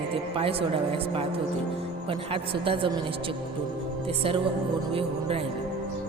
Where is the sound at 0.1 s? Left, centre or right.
Right.